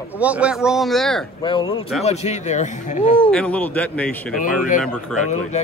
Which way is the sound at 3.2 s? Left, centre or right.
Centre.